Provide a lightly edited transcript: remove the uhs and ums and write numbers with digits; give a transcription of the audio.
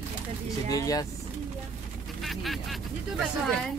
Quesadillas. Dito ba ito, Han?